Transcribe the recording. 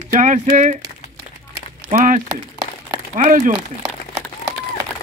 4 से, 5 से, मारो जोर से।